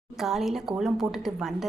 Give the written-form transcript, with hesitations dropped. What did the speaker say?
காலையில் கோலம் போட்டுட்டு வந்த.